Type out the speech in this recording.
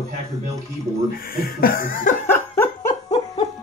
Packard Bell keyboard.